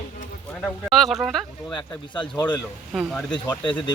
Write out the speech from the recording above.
দাদা, ঘটনাটা? প্রথমে একটা বিশাল ঝড় এলো, বাড়িতে ঝড়টা এসে।